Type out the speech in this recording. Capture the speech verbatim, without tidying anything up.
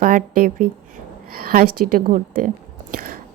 আর টেপি high স্ট্রিটে ঘুরতে।